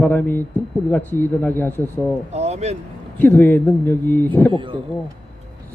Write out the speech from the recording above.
바람이 등불같이 일어나게 하셔서 아멘. 기도의 능력이 회복되고.